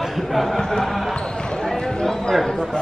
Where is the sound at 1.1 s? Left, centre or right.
Left.